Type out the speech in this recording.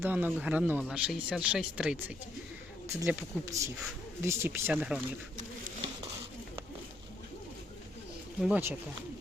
Сніданок гранола 66,30. Це для покупців. 250 грамів. Бачите?